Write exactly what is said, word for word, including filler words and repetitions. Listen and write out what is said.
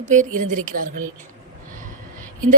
பேர் இருந்திருக்கிறார்கள். இந்த.